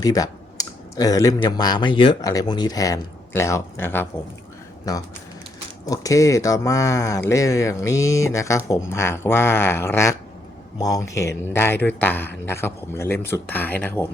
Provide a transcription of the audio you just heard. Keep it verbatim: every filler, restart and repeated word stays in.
ที่แบบ เออเล่มยังมาไม่เยอะอะไรพวกนี้แทนแล้วนะครับผม เนาะ โอเคต่อมาเรื่องนี้นะครับผมหากว่ารัก มองเห็นได้ด้วยตานะครับผมและเล่มสุดท้ายนะครับผม